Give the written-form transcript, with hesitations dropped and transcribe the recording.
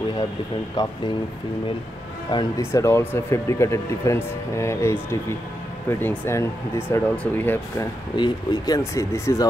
We have different coupling female, and this side also fabricated different HDP fittings, and this side also we have we can see this is.